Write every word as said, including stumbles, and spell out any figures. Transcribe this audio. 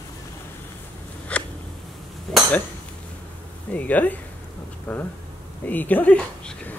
There you go. There you go. That's better. There you go.